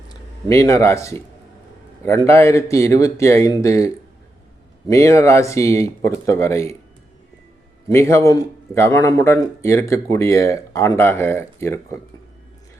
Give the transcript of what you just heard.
மீனராசி 2025 மீனராசியை பொறுத்தவரை மிகவும் கவனமுடன் இருக்கக்கூடிய ஆண்டாக இருக்கும்.